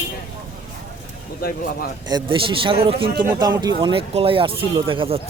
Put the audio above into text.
দেশি সাগরও কিন্তু মোটামুটি অনেক কলাই আসছিল দেখা যাচ্ছে।